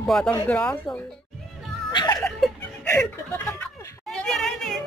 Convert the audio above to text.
Batang grasa. Ready, ready.